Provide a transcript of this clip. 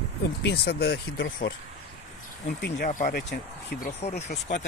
Împinsă de hidrofor. Împinge apa rece hidroforul și o scoate.